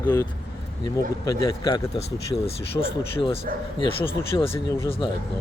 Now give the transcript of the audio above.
Не могут понять, как это случилось и что случилось. Нет, что случилось, они уже знают, но